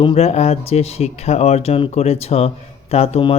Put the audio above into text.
তোমরা আজ যে শিক্ষা অর্জন করেছ তা তোমাদের।